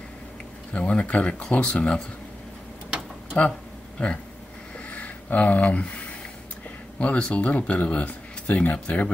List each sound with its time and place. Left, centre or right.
0.7 s speech: centre
4.0 s speech: left
4.7 s a sound: left
7.0 s speech: left